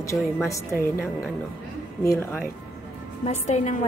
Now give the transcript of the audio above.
Joy, master ng ano, nail art. Master ng